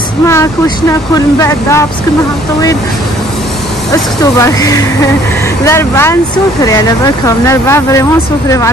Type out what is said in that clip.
سناك واش ناكل من بعد parce que النهار طويل. اسكتوا برك. الأربعة نسوفري على بالكم، الأربعة vraiment نسوفري مع.